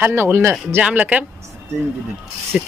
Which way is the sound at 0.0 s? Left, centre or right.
Right.